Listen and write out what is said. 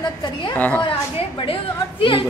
मेहनत करिए और आगे बढ़े और।